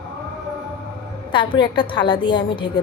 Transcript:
তারপরে একটা থালা দিয়ে আমি ঢেকে।